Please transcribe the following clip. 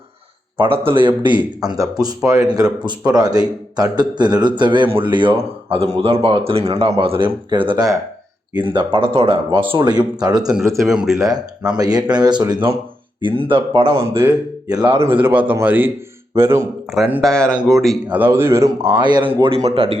படத்தில் எப்படி அந்த புஷ்பா என்கிற புஷ்பராஜை தடுத்து நிறுத்தவே முடியலையோ, அது முதல் பாகத்திலும் இரண்டாம் பாகத்திலையும் கிட்டத்தட்ட இந்த படத்தோட வசூலையும் தடுத்து நிறுத்தவே முடியல. நம்ம ஏற்கனவே சொல்லியிருந்தோம், இந்த படம் வந்து எல்லாரும் எதிர்பார்த்த மாதிரி வெறும் 2000 கோடி, அதாவது வெறும் 1000 கோடி மட்டும் அடிக்க.